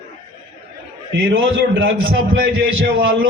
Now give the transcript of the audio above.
ఈరోజు drug supply చేసే వాళ్ళు.